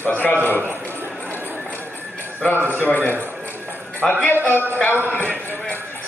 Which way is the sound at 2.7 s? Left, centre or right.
Left.